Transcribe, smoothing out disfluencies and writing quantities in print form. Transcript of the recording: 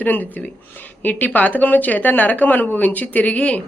నొందితివి. ఇట్టి పాతకముల చేత నరకం అనుభవించి తిరిగి.